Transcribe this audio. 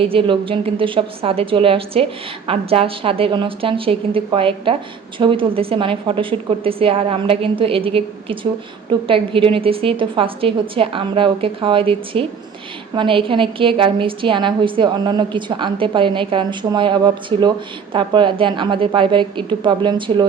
এই যে লোকজন কিন্তু সব ছাদে চলে আসছে, আর যার ছাদের অনুষ্ঠান সে কিন্তু কয়েকটা ছবি তুলতেছে, মানে ফটোশ্যুট করতেছে। আর আমরা কিন্তু এদিকে কিছু টুকটাক ভিডিও নিতেছি। তো ফার্স্টেই হচ্ছে আমরা ওকে খাওয়াই দিচ্ছি, মানে এখানে কেক আর মিষ্টি আনা হয়েছে, অন্যান্য কিছু আনতে পারি নাই কারণ সময়ের অভাব ছিল। তারপর দেন আমাদের পারিবারিক একটু প্রবলেম ছিল।